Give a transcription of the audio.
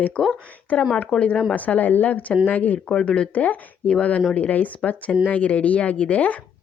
ಈ ಥರ ಮಾಡ್ಕೊಳ್ಳಿದ್ರೆ ಮಸಾಲ ಎಲ್ಲ ಚೆನ್ನಾಗಿ ಹಿಡ್ಕೊಳ್ಬಿಡುತ್ತೆ. ಇವಾಗ ನೋಡಿ, ರೈಸ್ ಬಾತ್ ಚೆನ್ನಾಗಿ ರೆಡಿಯಾಗಿದೆ.